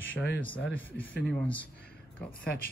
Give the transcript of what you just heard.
Show you is that if anyone's got thatch.